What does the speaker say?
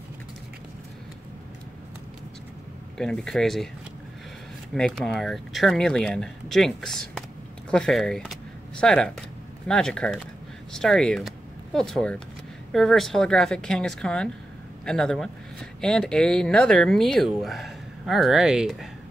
Gonna be crazy. Magmar, Charmeleon, Jynx, Clefairy, Psyduck, Magikarp, Staryu, Voltorb, Reverse Holographic Kangaskhan, another one, and another Mew. Alright.